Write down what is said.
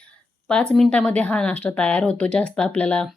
5 मिनिटामध्ये हा नाश्ता तयार होतो. जास्त आपल्याला.